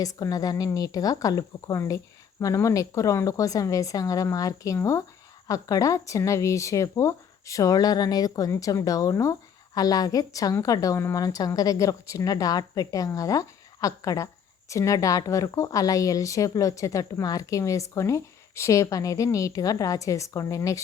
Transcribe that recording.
చేసుకున్న దాన్ని నీట్గా కలుపుకోండి. మనము నెక్ రౌండ్ కోసం వేసాం కదా మార్కింగు, అక్కడ చిన్న V shape, shoulder అనేది కొంచెం డౌను, అలాగే చంక డౌన్. మనం చంక దగ్గర ఒక చిన్న డాట్ పెట్టాం కదా, అక్కడ చిన్న డాట్ వరకు అలా ఎల్ షేప్లో వచ్చేటట్టు మార్కింగ్ వేసుకొని షేప్ అనేది నీట్గా డ్రా చేసుకోండి. నెక్స్ట్.